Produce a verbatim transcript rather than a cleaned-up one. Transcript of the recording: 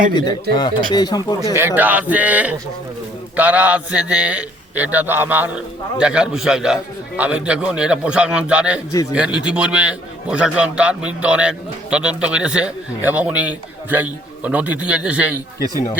হুমকি দেয়। তো এই সম্পর্কে এটা আছে, তারা আছে যে এটা তো আমার দেখার বিষয় না। আমি দেখুন, এটা প্রশাসন জানে। এর ইতিপূর্বে প্রশাসন তার বিরুদ্ধে অনেক তদন্ত করেছে এবং উনি সেই নথি দিয়েছে সেই ক্যাসিনো।